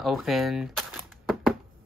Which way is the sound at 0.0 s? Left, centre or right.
Centre.